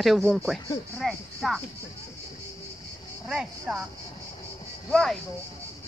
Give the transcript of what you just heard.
Ovunque. Resta. Resta. Guaivo.